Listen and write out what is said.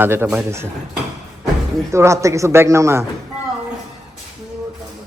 যেটা বাইরে। তোর হাত থেকে কিছু ব্যাগ নাও না।